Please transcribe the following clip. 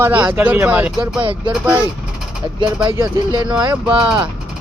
અજગરભાઈ, અજગરભાઈ, અજગરભાઈ, અજગરભાઈ જો સીન લેનો આયો બા.